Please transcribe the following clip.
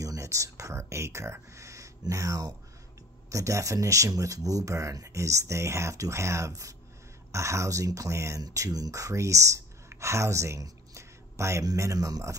Units per acre. Now, the definition with Woburn is they have to have a housing plan to increase housing by a minimum of